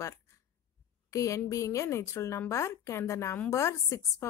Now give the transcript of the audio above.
Okay, n being a natural number, can the number 6